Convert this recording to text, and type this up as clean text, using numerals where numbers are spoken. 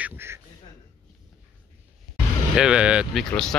Evet, Migros'tan.